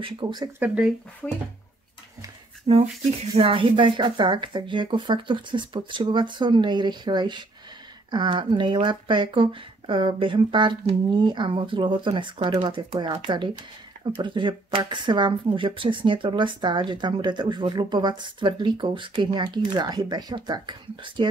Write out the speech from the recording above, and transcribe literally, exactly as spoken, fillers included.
Už je kousek tvrdý, fuj. No, v těch záhybech a tak, takže jako fakt to chce spotřebovat co nejrychlejš a nejlépe jako během pár dní a moc dlouho to neskladovat jako já tady, protože pak se vám může přesně tohle stát, že tam budete už odlupovat stvrdlý kousky v nějakých záhybech a tak. Prostě.